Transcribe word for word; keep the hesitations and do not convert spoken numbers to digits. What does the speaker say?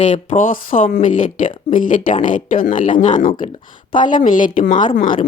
Proso millet മില്ലറ്റാണ് ഏറ്റവും നല്ല. ഞാൻ നോക്കിയിട്ട് പല മില്ലറ്റും മാറി മാറി.